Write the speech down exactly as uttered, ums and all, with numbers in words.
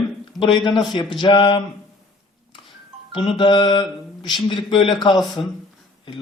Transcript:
Burayı da nasıl yapacağım? Bunu da şimdilik böyle kalsın.